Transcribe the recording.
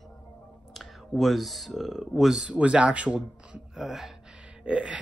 Was actual.